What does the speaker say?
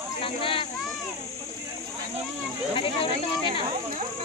सांग ना. खाली ठेवलं तर होते ना.